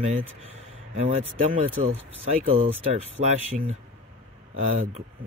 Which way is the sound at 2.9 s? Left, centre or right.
Right.